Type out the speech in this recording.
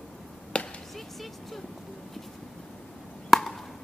6-6-2.